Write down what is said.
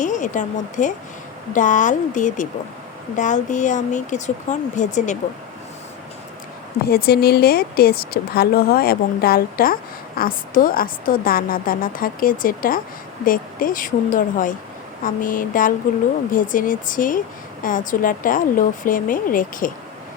এটার মধ্যে ডাল দিয়ে দিব। ডাল দিয়ে আমি কিছুক্ষণ ভেজে নেব। ভেজে নিলে টেস্ট ভালো হয় এবং ডালটা আস্ত আস্ত দানা দানা থাকে, যেটা দেখতে সুন্দর হয়। আমি ডালগুলো ভেজে নিচ্ছি চুলাটা লো ফ্লেমে রেখে।